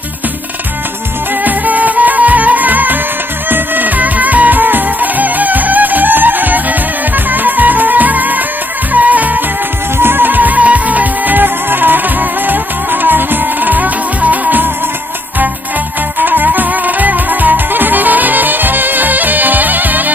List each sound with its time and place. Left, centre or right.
1.4 s music: right
9.9 s music: right
16.2 s music: right